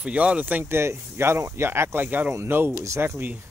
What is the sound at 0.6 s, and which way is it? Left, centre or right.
Speech, right.